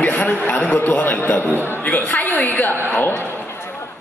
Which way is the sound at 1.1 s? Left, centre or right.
Left.